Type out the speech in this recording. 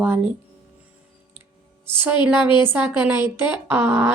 So ఇలా వేసాకనైతే ఆ.